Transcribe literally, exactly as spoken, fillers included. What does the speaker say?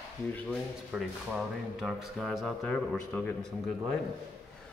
Usually it's pretty cloudy, dark skies out there, but we're still getting some good light.